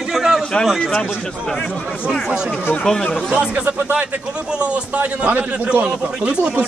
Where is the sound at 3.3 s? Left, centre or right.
Right.